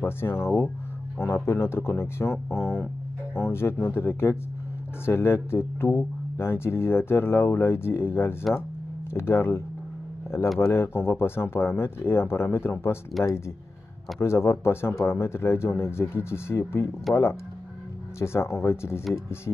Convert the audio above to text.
Passer en haut, on appelle notre connexion, on jette notre requête, select tout dans l'utilisateur là où l'ID égale ça, égale la valeur qu'on va passer en paramètre, et en paramètre on passe l'ID. Après avoir passé en paramètre l'ID, on exécute ici et puis voilà. C'est ça, on va utiliser ici.